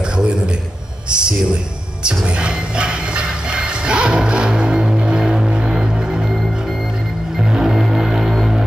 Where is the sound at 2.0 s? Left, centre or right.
Centre.